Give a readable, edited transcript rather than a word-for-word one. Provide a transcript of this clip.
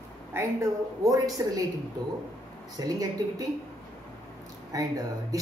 And overheads relating to selling activity and